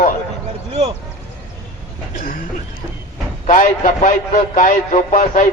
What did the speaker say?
काय जपायचं, काय जोपासायचं.